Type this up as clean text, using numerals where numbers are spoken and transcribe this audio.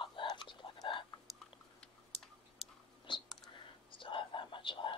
Left. Look at that. Still have that much left.